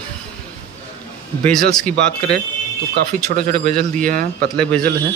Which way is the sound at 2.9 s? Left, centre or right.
Right.